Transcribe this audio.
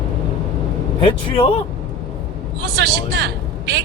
배추요? 헛설 식당.